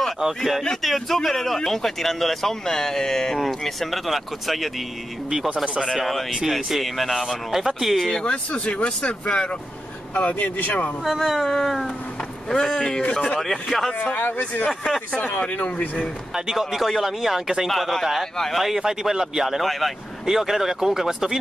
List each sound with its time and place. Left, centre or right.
0.4 s speech: centre
6.0 s speech: centre
8.3 s speech: left
11.1 s speech: centre
12.4 s speech: centre
13.4 s speech: centre
14.1 s speech: left
16.5 s speech: centre
19.6 s speech: centre
20.2 s speech: centre